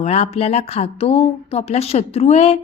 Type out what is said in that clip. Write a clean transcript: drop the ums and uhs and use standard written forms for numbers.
आपल्याला खातो, तो आपला शत्रू आहे.